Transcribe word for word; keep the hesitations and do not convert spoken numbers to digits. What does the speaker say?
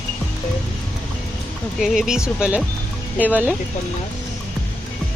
Okay, हे वीस रुपयाला आहे. हे वाले? ते पन्नास.